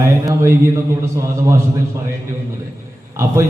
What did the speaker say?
വായന വൈകി എന്നൊക്കെ ഇവിടെ സ്വാഗത ഭാഷണത്തിൽ പറയേണ്ടി വന്നത്. അപ്പൊ.